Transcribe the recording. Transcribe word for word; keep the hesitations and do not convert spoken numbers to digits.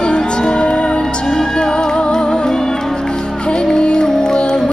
Turn to gold, and you will.